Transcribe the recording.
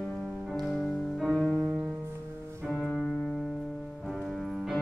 (no speech)